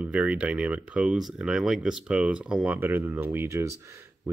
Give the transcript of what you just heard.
Very dynamic pose, and I like this pose a lot better than the Liege's.